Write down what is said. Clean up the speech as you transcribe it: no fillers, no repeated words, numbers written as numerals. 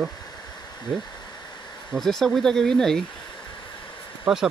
¿Ves? Entonces esa agüita que viene ahí pasa.